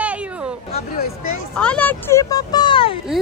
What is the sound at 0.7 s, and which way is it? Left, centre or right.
Speech, left.